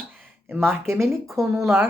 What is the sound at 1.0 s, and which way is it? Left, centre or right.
Speech, right.